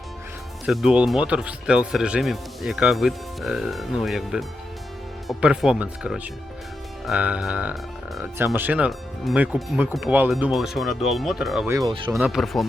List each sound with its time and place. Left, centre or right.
0.6 s speech: centre
11.9 s speech: right
12.2 s speech: centre